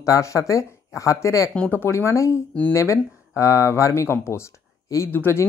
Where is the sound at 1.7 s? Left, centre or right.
Left.